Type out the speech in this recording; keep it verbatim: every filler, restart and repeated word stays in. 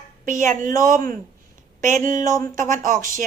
เปลี่ยนลมเป็นลมตะวันออกเฉียง